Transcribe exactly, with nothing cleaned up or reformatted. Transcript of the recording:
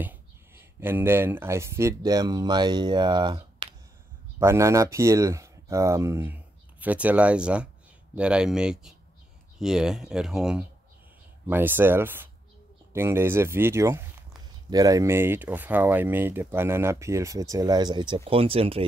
And then I feed them my uh, banana peel um, fertilizer that I make here at home myself. I think there's a video that I made of how I made the banana peel fertilizer. It's a concentrate.